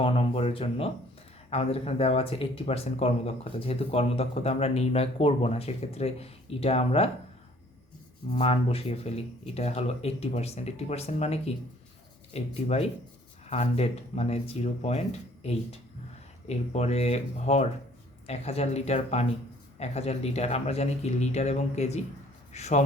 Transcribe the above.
নম্বরের জন্য আমাদের এখানে দেওয়া আছে 80% কর্মদক্ষতা। যেহেতু কর্মদক্ষতা আমরা নির্ণয় করব না, সেক্ষেত্রে এটা আমরা মান বসিয়ে ফেলি। এটা হলো 80%। 80% মানে কি? 80/100 মানে 0.8। এরপরে ভর 1000 লিটার পানি, 1000 লিটার, আমরা জানি কি লিটার এবং কেজি।